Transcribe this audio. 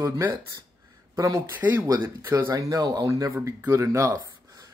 Admit, but I'm okay with it because I know I'll never be good enough.